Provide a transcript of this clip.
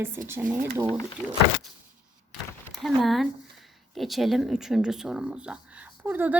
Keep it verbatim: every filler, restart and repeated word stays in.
Seçeneği doğru diyorum. Hemen geçelim üçüncü sorumuza. Burada da